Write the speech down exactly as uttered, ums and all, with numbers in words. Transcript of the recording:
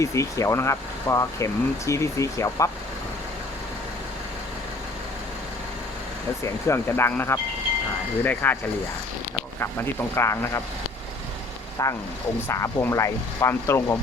สีเขียวนะครับ พอเข็มชี้ที่สีเขียวปั๊บ แล้วเสียงเครื่องจะดังนะครับอ่าหรือได้ค่าเฉลี่ย แล้วก็กลับมาที่ตรงกลางนะครับ ตั้งองศาพวงมาลัยความตรงของ